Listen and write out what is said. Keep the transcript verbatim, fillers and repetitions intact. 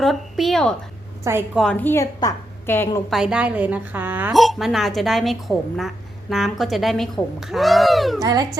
รสเปรี้ยวใส่ก่อนที่จะตักแกงลงไปได้เลยนะคะ มะนาวจะได้ไม่ขมนะ น้ำก็จะได้ไม่ขมค่ะ ได้แล้ว